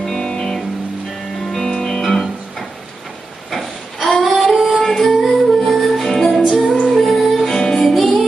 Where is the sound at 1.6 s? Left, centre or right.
Left.